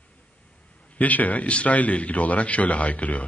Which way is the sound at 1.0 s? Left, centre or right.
Left.